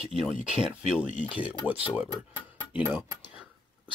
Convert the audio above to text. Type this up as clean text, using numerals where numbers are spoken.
You know, you can't feel the E-kit whatsoever, you know.